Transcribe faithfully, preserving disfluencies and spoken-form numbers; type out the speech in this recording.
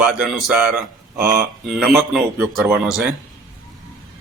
સ્વાદ અનુસાર નમકનો ઉપયોગ કરવાનો છે.